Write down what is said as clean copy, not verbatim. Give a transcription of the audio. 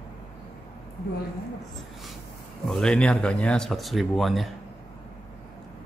Boleh, ini harganya 100 ribuan ya.